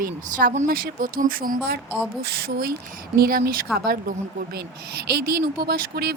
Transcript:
শ্রাবণ মাসের প্রথম সোমবার অবশ্যই নিরামিষ খাবার গ্রহণ করবেন। এই দিন উপবাস করে।